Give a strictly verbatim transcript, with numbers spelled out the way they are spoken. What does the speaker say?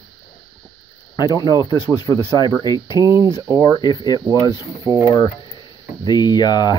I don't know if this was for the Cyber eighteens or if it was for the uh,